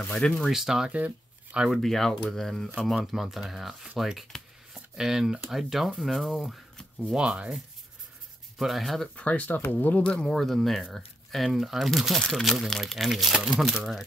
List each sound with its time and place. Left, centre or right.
0.5 s speech: centre
0.8 s shuffling cards: right
1.7 s speech: centre
3.1 s speech: centre
7.2 s speech: centre
8.5 s speech: centre
9.1 s speech: left
10.2 s speech: centre
13.3 s speech: centre
13.6 s speech: centre